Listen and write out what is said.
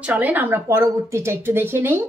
চলেন আমরা পরবর্তীটা একটু দেখে নেই।